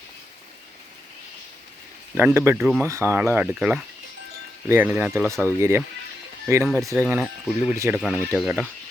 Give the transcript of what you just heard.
2 bedroom, hall, അടുക്കള ഇവയാണ് ഇതിനകത്തുള്ള സൗകര്യം. വീടും പരിസരം ഇങ്ങനെ പുല്ല് പിടിച്ചെടുക്കുകയാണ് മുറ്റമൊക്കെ കേട്ടോ.